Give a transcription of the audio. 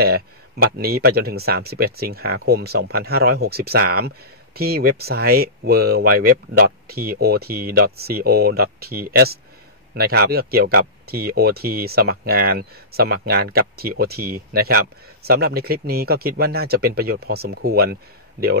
แต่บัดนี้ไปจนถึง 31 สิงหาคม 2563 ที่เว็บไซต์ www.tot.co.th นะครับเลือกเกี่ยวกับ TOT สมัครงานกับ TOT นะครับสำหรับในคลิปนี้ก็คิดว่าน่าจะเป็นประโยชน์พอสมควร เดี๋ยว